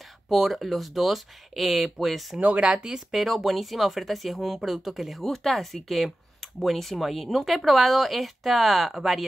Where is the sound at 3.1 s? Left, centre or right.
Centre.